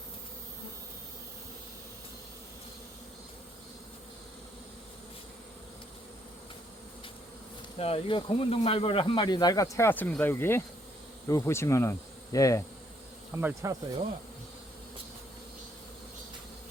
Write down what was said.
자, 이거 검은등 말벌을 한 마리 날가 채웠습니다. 여기 보시면은, 예, 한 마리 채웠어요.